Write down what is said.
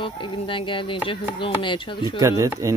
Elimden geldiğince hızlı olmaya çalışıyorum. Dikkat et.